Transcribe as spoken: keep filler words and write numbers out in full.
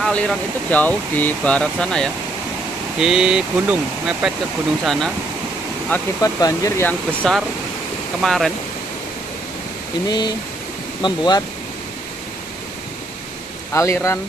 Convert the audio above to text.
Aliran itu jauh di barat sana ya, di gunung, mepet ke gunung sana. Akibat banjir yang besar kemarin ini membuat aliran.